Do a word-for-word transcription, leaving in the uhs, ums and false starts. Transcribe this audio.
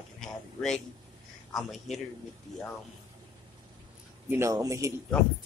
I can have it ready. I'ma hit her with the, um, you know, I'ma hit it. Um,